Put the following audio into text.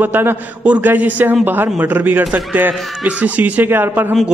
बताना। और गाइस इससे हम बाहर मर्डर भी कर सकते हैं, इससे शीशे के आर पार हम।